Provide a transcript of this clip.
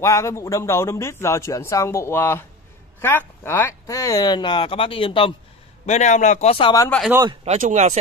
Qua cái vụ đâm đầu đâm đít giờ chuyển sang bộ khác. Đấy, thế là các bác yên tâm. Bên em là có sao bán vậy thôi. Nói chung là xe.